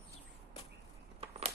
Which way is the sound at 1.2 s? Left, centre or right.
Right.